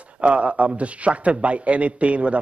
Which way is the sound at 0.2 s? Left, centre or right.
Right.